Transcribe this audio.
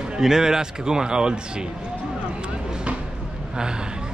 You never ask a woman how old is she.